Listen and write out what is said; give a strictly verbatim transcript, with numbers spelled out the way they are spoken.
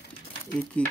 Iki.